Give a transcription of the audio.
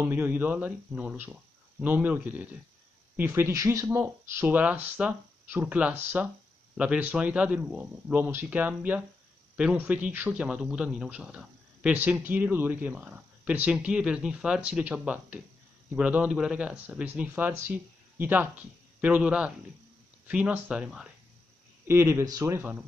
Un milione di dollari? Non lo so, non me lo chiedete. Il feticismo sovrasta, surclassa la personalità dell'uomo. L'uomo si cambia per un feticcio chiamato mutandina usata, per sentire l'odore che emana, per sentire, per sniffarsi le ciabatte di quella donna o di quella ragazza, per sniffarsi i tacchi, per odorarli, fino a stare male. E le persone fanno